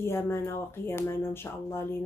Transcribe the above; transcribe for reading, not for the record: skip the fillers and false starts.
أيامنا وقيامنا ان شاء الله لينا.